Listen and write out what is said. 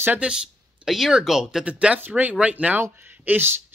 Said this a year ago, that the death rate right now is